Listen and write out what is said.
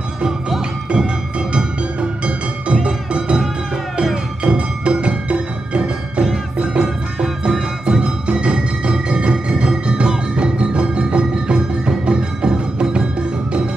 (no speech)